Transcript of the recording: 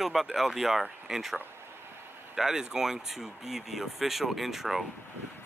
About the LDR intro. That is going to be the official intro.